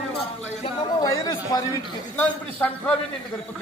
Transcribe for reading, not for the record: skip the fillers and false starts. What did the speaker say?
என்னமோ வைரஸ் பரவிட்டு இருக்குது. நான் இப்படி சென்ட்ராவே நின்னுக்கிறேன்.